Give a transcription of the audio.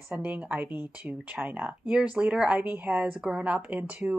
sending Ivy to China. Years later, Ivy has grown up into